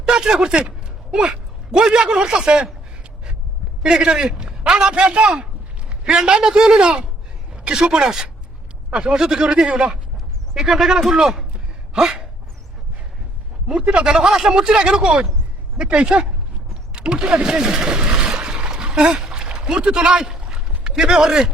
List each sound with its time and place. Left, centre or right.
0.0 s a man's voice: centre
3.8 s a man's voice: centre
10.5 s speech: centre
13.7 s a man's voice: right
16.9 s a sound: right
21.0 s speech: centre